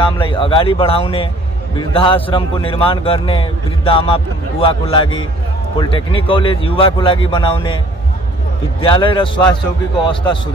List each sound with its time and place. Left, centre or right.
0.0 s a man's voice: centre
8.8 s a man's voice: centre